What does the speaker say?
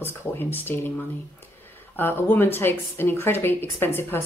Caught him stealing money. A woman takes an incredibly expensive